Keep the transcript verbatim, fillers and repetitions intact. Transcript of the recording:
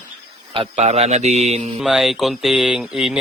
At para na din may konting init.